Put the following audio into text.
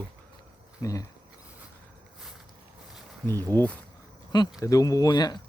นี่ นี่โห แต่ดูงูเนี้ย